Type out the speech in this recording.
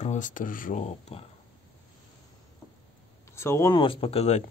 Просто жопа. Салон может показать.